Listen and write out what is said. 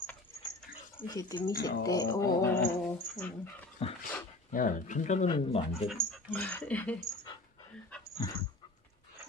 見せて見せて。おお。 야, 손잡으면 안 돼.